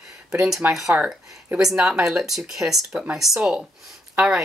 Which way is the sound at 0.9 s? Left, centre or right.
Centre.